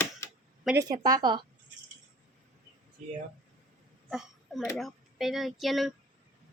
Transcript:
ไม่ได้เสียบปลั๊กเหรอ เจี๊ยบ อ่ะเอาใหม่นะครับไปเลยเกียร์หนึ่ง